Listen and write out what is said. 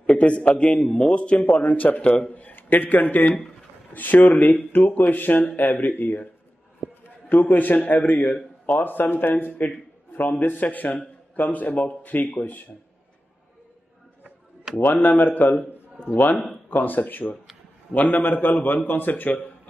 It is again most important chapter. It contains surely 2 questions every year. 2 questions every year, or sometimes it from this section comes about 3 questions. One numerical, one conceptual. One numerical, one conceptual.